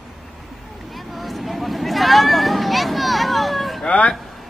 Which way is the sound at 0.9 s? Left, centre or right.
Centre.